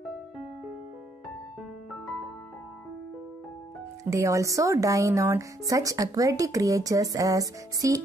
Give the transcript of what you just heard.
They also dine on such aquatic creatures as sea